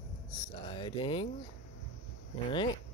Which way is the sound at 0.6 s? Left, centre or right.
Centre.